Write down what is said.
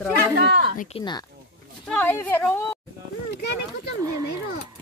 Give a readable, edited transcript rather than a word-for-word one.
Nakinah.